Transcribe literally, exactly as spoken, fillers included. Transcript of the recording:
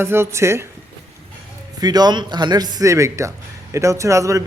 আছে হচ্ছে freedom hundred CC এই বাইকটা। এটা হচ্ছে রাজবাড়ি।